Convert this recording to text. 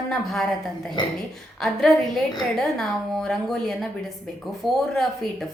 ಭಾರತ್ ಅಂತ ಹೇಳಿ ಅದರ ರಿಲೇಟೆಡ್ ನಾವು ರಂಗೋಲಿಯನ್ನು ಬಿಡಿಸ್ಬೇಕು. 4 ಫೀಟ್.